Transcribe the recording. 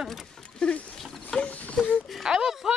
I will.